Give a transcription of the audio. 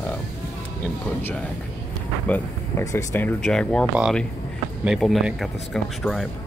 input jack. But like I say, standard Jaguar body, maple neck, got the skunk stripe.